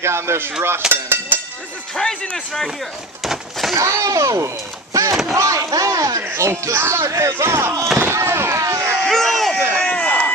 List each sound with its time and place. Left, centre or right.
0.0 s speech: right
2.0 s speech: centre
3.2 s a sound: centre
3.7 s speech: right
9.0 s a sound: centre
9.8 s chop: centre